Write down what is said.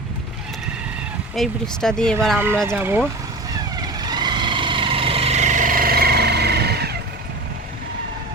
এই ব্রিজটা দিয়ে এবার আমরা যাব।